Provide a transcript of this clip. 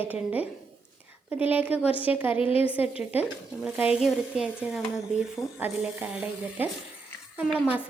ആയിട്ടുണ്ട്. അപ്പോൾ ഇതിലേക്ക് കുറച്ച് കറി ലീവ്സ് ഇട്ടിട്ട് നമ്മൾ കഴുകി വൃത്തിയാക്കി നമ്മൾ ബീഫും അതിലേക്ക് ആഡ് ചെയ്തിട്ട് നമ്മൾ മസാല.